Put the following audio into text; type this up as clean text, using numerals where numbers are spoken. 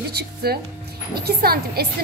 Çıktı. 2 santim esneme.